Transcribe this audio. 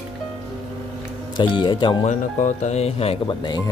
Tại vì ở trong á, nó có tới hai cái bạch đạn.